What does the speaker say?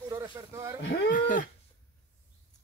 Puro repertório.